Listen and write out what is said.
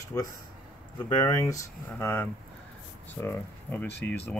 With the bearings, so obviously use the